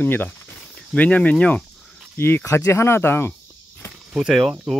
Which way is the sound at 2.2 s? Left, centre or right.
Left.